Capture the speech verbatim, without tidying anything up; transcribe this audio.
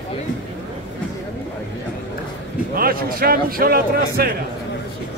No achuchar mucho la trasera.